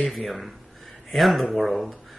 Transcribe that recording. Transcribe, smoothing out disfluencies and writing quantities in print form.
Aevium and the world.